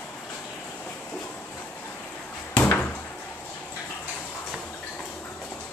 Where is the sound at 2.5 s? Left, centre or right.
Centre.